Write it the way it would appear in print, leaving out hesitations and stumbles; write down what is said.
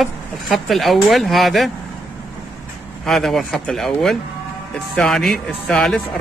الخط الأول هذا هو الخط الأول، الثاني، الثالث.